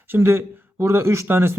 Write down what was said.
Şimdi burada 3 tanesi.